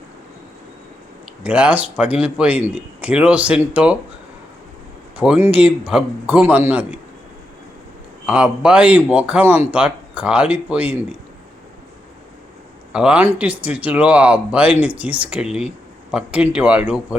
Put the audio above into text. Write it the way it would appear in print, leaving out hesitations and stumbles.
Glass పగిలిపోయింది. కిరోసిన్తో పొంగి భగ్గుమన్నది. ఆ అబ్బాయి ముఖం అంతా కాలిపోయింది. అలాంటి స్థితిలో ఆ అబ్బాయిని తీసుకెళ్ళి పక్కింటి వాళ్ళు.